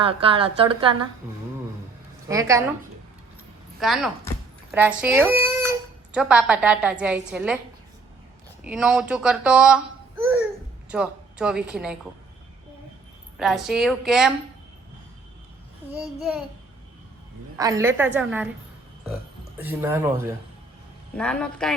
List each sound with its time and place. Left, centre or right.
0.0 s a woman's voice: centre
3.8 s a woman's voice: centre
8.6 s a child's voice: centre
13.3 s a woman's voice: centre
16.0 s a woman's voice: centre
17.6 s a woman's voice: centre
19.5 s a woman's voice: centre